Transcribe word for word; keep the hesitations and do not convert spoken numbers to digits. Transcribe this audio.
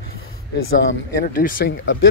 Is um, introducing a bit.